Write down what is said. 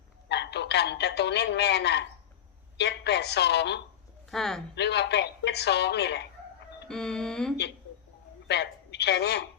จ้ะตัวกัน แต่ตัวเน้นแม่น่ะ782 ค่ะ หรือว่า872นี่แหละ อืม 7 8แค่นี้